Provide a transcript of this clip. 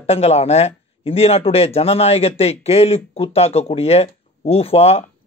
சட்டங்களான இந்திய நாட்டுடைய ஜனநாயகத்தை கேலி கூத்தாக்கக்கூடிய ஊஃபா,